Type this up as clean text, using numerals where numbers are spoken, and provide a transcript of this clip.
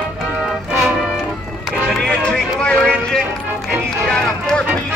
It's an antique fire engine, and he's got a four-piece.